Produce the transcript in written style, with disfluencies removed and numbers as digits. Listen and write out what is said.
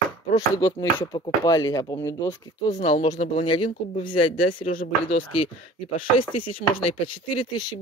Прошлый год мы еще покупали, я помню, доски. Кто знал, можно было не один куб бы взять, да, Сережа, были доски и по 6 тысяч можно, и по 4 тысячи.